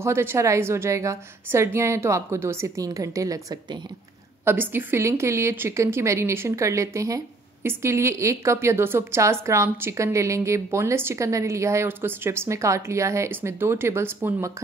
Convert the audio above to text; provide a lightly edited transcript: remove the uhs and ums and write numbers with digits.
बहुत अच्छा राइज़ हो जाएगा। सर्दियां हैं तो आपको 2 से 3 घंटे लग सकते हैं। अब इसकी फिलिंग के लिए चिकन की मैरिनेशन कर लेते हैं। इसके लिए 1 कप या 250 ग्राम चिकन ले लेंगे। बोनलेस चिकन मैंने लिया है और उसको स्ट्रिप्स में काट लिया है। इसमें 2 टेबलस्पून मक्खन।